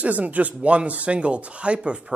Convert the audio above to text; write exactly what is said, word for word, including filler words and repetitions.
Isn't just one single type of